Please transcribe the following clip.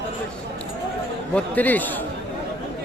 32।